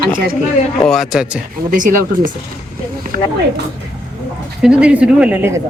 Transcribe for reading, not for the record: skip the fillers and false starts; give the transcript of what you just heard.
আনছি আর কি। ও আচ্ছা, আচ্ছা। আমরা দেশি লাউ নিছে। কিন্তু দেরি শুরু হলে লেগে।